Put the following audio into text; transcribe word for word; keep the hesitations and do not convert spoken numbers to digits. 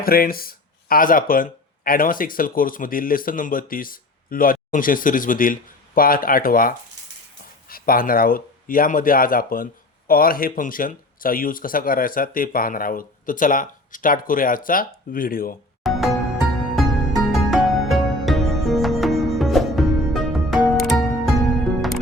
Friends, आज आपण advance Excel कोर्समधील लेसन नंबर तीस लॉजिक फंक्शन सिरीजमधील पार्ट आठवा पाहणार आहोत. यामध्ये आज आपण ऑर हे फंक्शनचा यूज कसा करायचा ते पाहणार आहोत. तर चला, स्टार्ट करूया आजचा व्हिडिओ.